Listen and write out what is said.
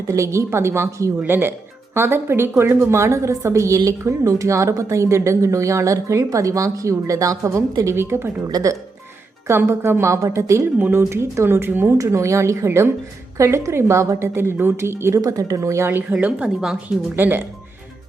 மாவட்டத்திலேயே பதிவாகியுள்ளனர். அதன்படி கொழும்பு மாநகர சபை எல்லைக்குள் 165 டெங்கு நோயாளர்கள் பதிவாகியுள்ளதாகவும் தெரிவிக்கப்பட்டுள்ளது. கம்பகா மாவட்டத்தில் 393 நோயாளிகளும், களுத்துறை மாவட்டத்தில் 128 நோயாளிகளும் பதிவாகியுள்ளனர்.